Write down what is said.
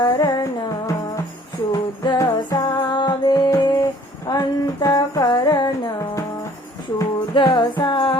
शुद्ध असावे, अंतकरण शुद्ध.